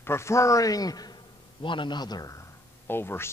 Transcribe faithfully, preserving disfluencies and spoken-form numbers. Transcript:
Preferring one another over